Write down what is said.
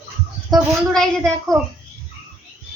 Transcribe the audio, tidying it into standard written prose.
তো বন্ধুরা, এই যে দেখো।